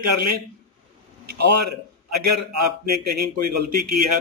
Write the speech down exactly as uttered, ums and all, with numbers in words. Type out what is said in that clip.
कर लें और अगर आपने कहीं कोई गलती की है।